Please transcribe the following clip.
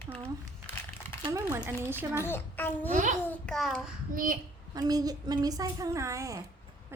อ๋อ มันไม่เหมือนอันนี้ใช่ปะ อันนี้ดีกว่า มี มันมีไส้ข้างใน